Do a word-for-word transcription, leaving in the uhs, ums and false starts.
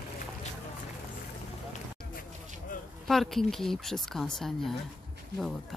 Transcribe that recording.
Parkingi przy skansenie były pełne.